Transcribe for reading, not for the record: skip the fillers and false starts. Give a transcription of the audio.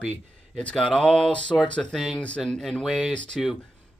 It's got all sorts of things and ways to